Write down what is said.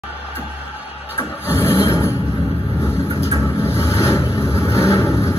(no speech)